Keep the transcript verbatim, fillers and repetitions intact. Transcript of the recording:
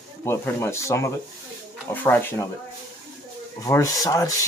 Well, pretty much some of it, a fraction of it. Versace.